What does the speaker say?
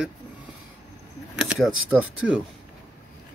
It's got stuff too.